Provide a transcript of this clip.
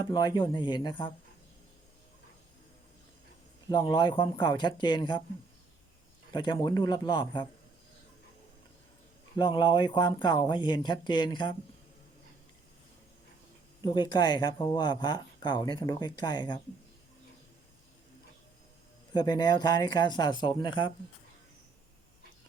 รอยย่นให้เห็นนะครับ ร่องรอยความเก่าชัดเจนครับ เราจะหมุนดูรอบๆครับ ร่องรอยความเก่าให้เห็นชัดเจนครับ ดูใกล้ๆครับ เพราะว่าพระเก่าเนี่ยต้องดูใกล้ๆครับ เพื่อเป็นแนวทางในการสะสมนะครับ